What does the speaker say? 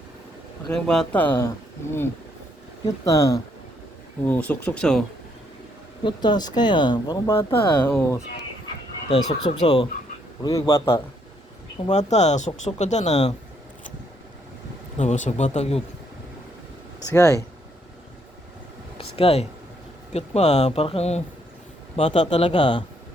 Parang bata ah. Cute ah. Oh, suksok siya oh. Cute ah, Sky ah. Parang bata ah. Oh. Tayo, suksok siya oh. Parang yung bata. Ang bata, suksok ka dyan ah. Oh, sa bata cute. Sky. Sky. Cute pa ah. Parang kang bata talaga ah.